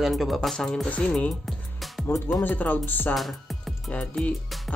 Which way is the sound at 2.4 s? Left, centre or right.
Left.